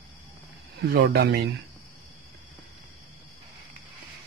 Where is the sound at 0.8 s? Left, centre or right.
Right.